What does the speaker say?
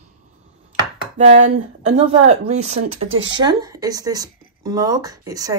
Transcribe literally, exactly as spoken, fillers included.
Then another recent addition is this mug. It's a